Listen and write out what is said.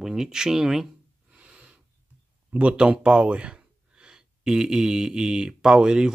Bonitinho, hein? Botão power e power e